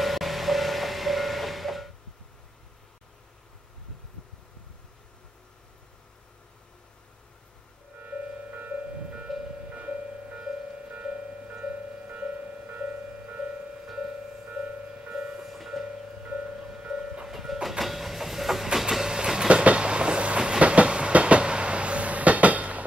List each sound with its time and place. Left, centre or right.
0.0 s train: centre
8.0 s music: right
9.3 s music: centre
9.7 s music: right
10.3 s music: right
15.0 s music: right
15.4 s music: centre
16.5 s music: centre
17.3 s train: centre
19.0 s train: right
19.5 s train: right